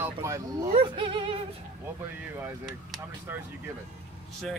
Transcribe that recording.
I love it. What about you, Isaac? How many stars do you give it? 6.